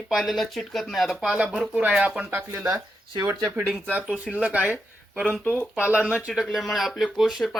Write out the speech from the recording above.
पाल्याला चिटकत नाही. आता पाला भरपूर आहे आपण टाकलेला शेवटच्या फिडिंगचा, तो शिल्लक आहे, परंतु पाला न चिटकल्यामुळे आपले कोश हे.